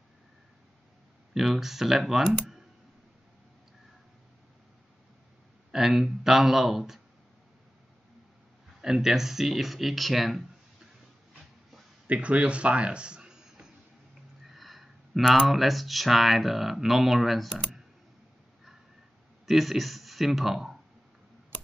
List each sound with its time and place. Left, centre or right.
1.3 s speech: centre
5.7 s speech: centre
8.8 s speech: centre
12.1 s speech: right
14.5 s speech: centre
19.4 s speech: centre